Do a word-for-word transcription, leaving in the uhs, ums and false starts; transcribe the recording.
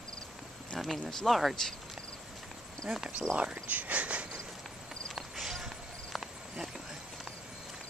I mean, there's large, and then there's large. Anyway.